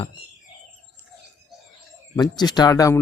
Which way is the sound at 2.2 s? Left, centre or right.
Centre.